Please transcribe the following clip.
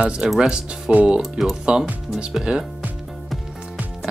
Has a rest for your thumb in this bit here. It